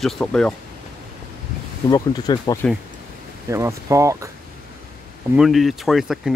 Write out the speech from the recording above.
Just up there. You're welcome to Trainspotting at Mass Park on Monday the 22nd.